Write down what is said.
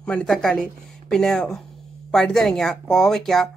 മണിത്തക്കാളി, പിന്നെ വഴുതനങ്ങ, കോവയ്ക്ക.